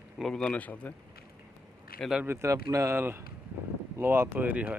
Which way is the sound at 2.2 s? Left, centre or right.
Right.